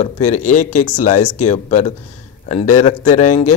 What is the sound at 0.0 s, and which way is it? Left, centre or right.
Speech, left.